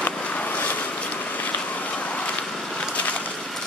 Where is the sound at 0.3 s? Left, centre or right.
Left.